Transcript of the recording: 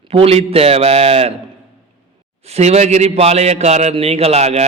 Pulithevar. Sivagiri பாளையக்காரர் நீங்களாக.